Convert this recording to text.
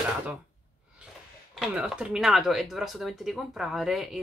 Come ho terminato e dovrò assolutamente ricomprare.